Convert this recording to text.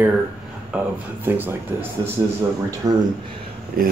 Of things like this. This is a return.